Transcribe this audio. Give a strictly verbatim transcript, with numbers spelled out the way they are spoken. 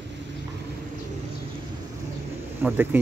और देखें।